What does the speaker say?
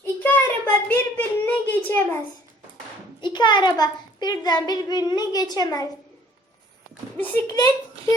İki araba birbirine geçemez. İki araba birden birbirine geçemez. Bisiklet.